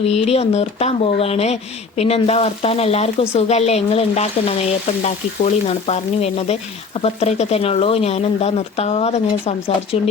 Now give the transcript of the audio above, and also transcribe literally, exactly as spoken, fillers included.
Video നിർത്താൻ പോവുകയാണ്. പിന്നെന്താ വർത്താനം? എല്ലാവർക്കും സുഖമല്ലേ? നിങ്ങൾ ഉണ്ടാക്കണ നെയ്യപ്പം ഉണ്ടാക്കിക്കോളി എന്നാണ് പറഞ്ഞു വരുന്നത്. അപ്പോൾ അത്രയൊക്കെ തന്നെ ഉള്ളൂ. ഞാനെന്താ നിർത്താതെ ഇങ്ങനെ സംസാരിച്ചുകൊണ്ട്.